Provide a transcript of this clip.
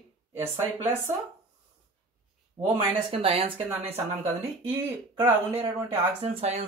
SI plus O minus కింద ions కింద అనేసి అన్నాం కదండి. ఈ ఇక్కడ ఉండేటటువంటి ఆక్సిజన్ అయాన్స్.